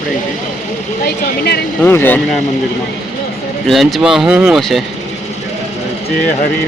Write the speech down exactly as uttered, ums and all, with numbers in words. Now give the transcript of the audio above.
શું છે? સ્વામિનારાયણ મંદિરમાં. લંચમાં શું શું હશે? જે હરી.